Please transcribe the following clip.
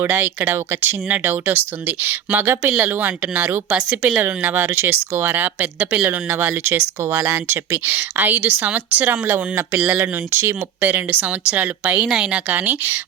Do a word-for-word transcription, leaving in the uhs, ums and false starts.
కూడా ఇక్కడ ఒక చిన్న డౌట్ వస్తుంది. మగపిల్లలు అంటున్నారు, పసిపిల్లలు ఉన్నవారు చేసుకోవాలా, పెద్ద పిల్లలు ఉన్న వాళ్ళు చేసుకోవాలా అని చెప్పి. ఐదు సంవత్సరంలో ఉన్న పిల్లల నుంచి ముప్పై రెండు సంవత్సరాలు పైన అయినా కానీ.